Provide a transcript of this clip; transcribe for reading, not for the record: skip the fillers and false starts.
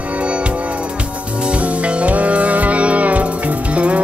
(no speech)